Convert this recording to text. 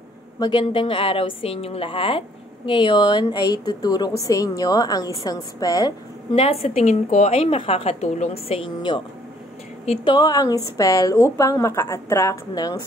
Magandang araw sa inyong lahat. Ngayon ay ituturo ko sa inyo ang isang spell na sa tingin ko ay makakatulong sa inyo. Ito ang spell upang maka-attract ng